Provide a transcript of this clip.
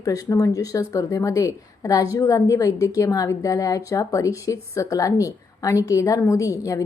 प्रश्नमंजुषा स्पर्धेमध्ये राजीव गांधी वैद्यकीय महाविद्यालयाच्या परीक्षित सकलांनी आणि केदार मोदी या.